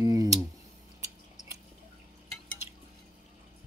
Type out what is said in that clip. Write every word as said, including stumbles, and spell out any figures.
Mm.